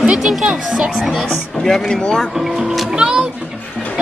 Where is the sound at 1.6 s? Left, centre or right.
Centre.